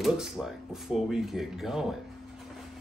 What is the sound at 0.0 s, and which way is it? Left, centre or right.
Speech, centre.